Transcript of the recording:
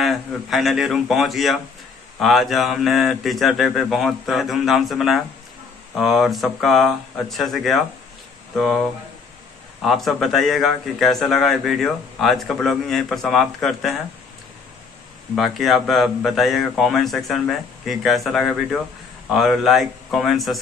मैं finally room पहुंच गया। आज हमने टीचर डे पे बहुत धूमधाम से मनाया और सबका अच्छे से गया। तो आप सब बताइएगा कि कैसा लगा ये वीडियो। आज का ब्लॉगिंग यहीं पर समाप्त करते हैं। बाकी आप बताइएगा कमेंट सेक्शन में कि कैसा लगा वीडियो, और लाइक कमेंट।